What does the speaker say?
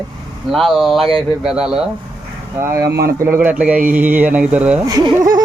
నల్లగా అయిపోయి పెదాలు. మన పిల్లలు కూడా ఎట్లాగా నవ్వుతారు.